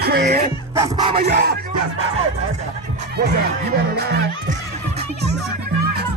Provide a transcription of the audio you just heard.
That's mama, y'all. That's mama. What's up? You wanna ride?